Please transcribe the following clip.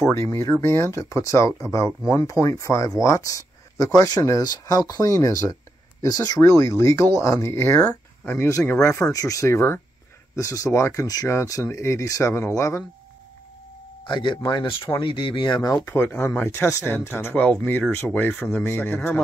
40 meter band. It puts out about 1.5 watts. The question is, how clean is it? Is this really legal on the air? I'm using a reference receiver. This is the Watkins Johnson 8711. I get minus 20 dBm output on my test antenna, 12 meters away from the main antenna.